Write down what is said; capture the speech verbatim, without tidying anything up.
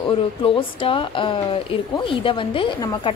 ஒரு க்ளோஸ்டாக இருக்கும். இதை வந்து நம்ம கட்.